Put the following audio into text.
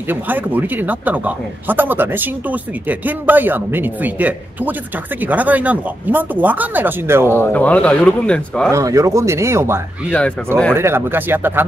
でも早くも売り切れになったのか、はたまたね、浸透しすぎて、転売ヤーの目について、当日客席ガラガラになるのか、今んとこわかんないらしいんだよ。でもあなたは喜んでるんですか？うん、喜んでねえよ、お前。いいじゃないですか、そう、俺らが昔やった単